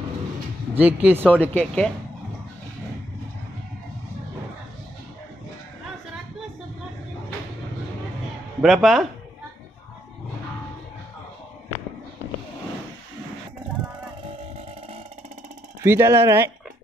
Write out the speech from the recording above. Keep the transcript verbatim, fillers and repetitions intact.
J K saw the cat cat. Berapa? Fee tak larat.